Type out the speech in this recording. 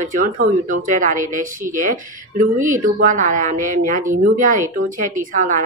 ကျွံထုတ်ယူသုံးစွဲတာတွေလည်းရှိတယ်။လူဦးရေတိုးပွားလာတာနဲ့အမျှဒီမြို့ပြတွေတိုးချဲ့တည်ဆောက်လာ